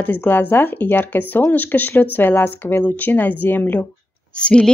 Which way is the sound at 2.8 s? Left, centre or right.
Left.